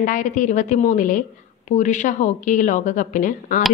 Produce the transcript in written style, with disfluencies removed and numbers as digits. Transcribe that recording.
2023-ലെ പുരുഷ ഹോക്കി ലോകകപ്പിന്.